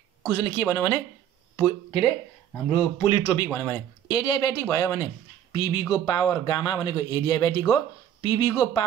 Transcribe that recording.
क्वेसनले के भन्यो भने के अरे हाम्रो पोलिट्रोपिक भन्यो भने, एडियाब्याटिक भयो भने पिबीको पावर गामा भनेको एडियाब्याटिक हो, पिबीको।